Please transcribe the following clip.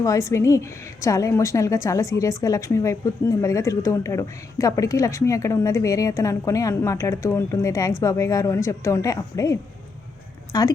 Voice విని చాలా ఎమోషనల్గా చాలా సీరియస్గా లక్ష్మి వైపు నెమ్మదిగా తిరుగుతూ ఉంటాడు. ఇంకా అప్పటికి లక్ష్మి అక్కడ ఉన్నది వేరే అతను అనుకొని మాట్లాడుతూ ఉంటుంది. Thanks బాబాయ్ గారు అని చెప్తూ ఉంటే అప్పుడే ఆది.